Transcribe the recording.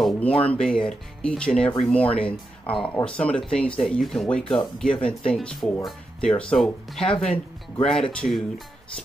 A warm bed each and every morning, or some of the things that you can wake up giving thanks for there. So having gratitude.